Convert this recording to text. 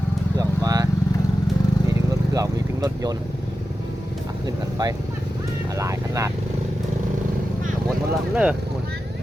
เครื่องมา มีถึงรถเครื่องมีถึงรถยนต์ ขึ้นกันไป หลายขนาด หมดหมดละเนอะหมด